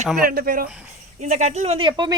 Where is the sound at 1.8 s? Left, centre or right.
Right.